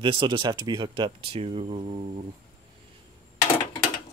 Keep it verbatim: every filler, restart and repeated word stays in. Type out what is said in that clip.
This will just have to be hooked up to